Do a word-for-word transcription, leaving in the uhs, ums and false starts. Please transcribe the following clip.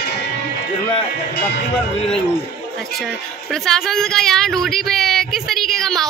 जिसमें रत्ती भर भीड़ नहीं हुई। अच्छा, प्रशासन का यहाँ ड्यूटी पे किस तरीके का माहौल?